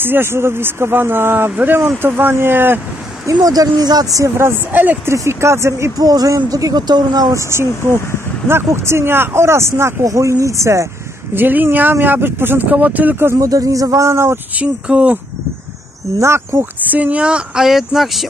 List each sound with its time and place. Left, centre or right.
0.0 s speech: right
3.3 s speech: right
4.4 s speech: right
5.1 s speech: right
5.9 s speech: right
7.3 s speech: right
11.3 s speech: right
13.4 s speech: right
14.6 s speech: centre
16.2 s speech: right
16.8 s speech: right; by 18.2 s centre